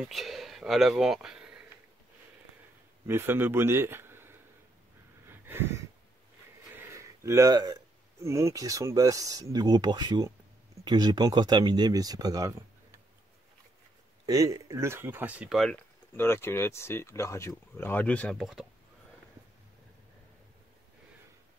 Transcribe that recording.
Donc, à l'avant, mes fameux bonnets. Là, mon caisson de basse de gros Porchio, que j'ai pas encore terminé, mais c'est pas grave. Et le truc principal dans la camionnette, c'est la radio. La radio, c'est important.